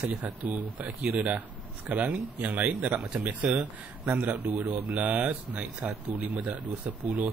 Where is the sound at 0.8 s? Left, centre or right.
Centre.